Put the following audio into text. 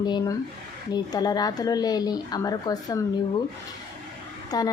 నేను. నీ తలరాతలో లేని అమర కోసం నువ్వు.